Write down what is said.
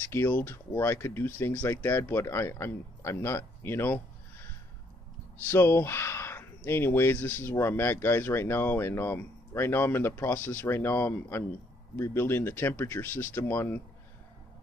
Skilled where I could do things like that, but I'm not, you know. So anyways, this is where I'm at, guys, right now, and right now I'm in the process. Right now I'm rebuilding the temperature system on.